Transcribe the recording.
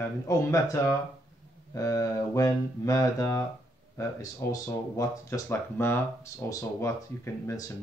Oh, mata, when, mada is also what, just like ma is also what. You can mention.